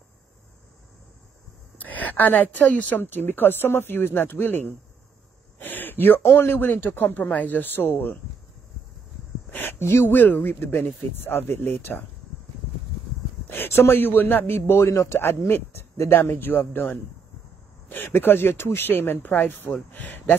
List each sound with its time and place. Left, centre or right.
1.8 s a woman's voice: left
5.6 s a sound: left
6.3 s a woman's voice: left
9.5 s a man's voice: left
13.5 s a man's voice: left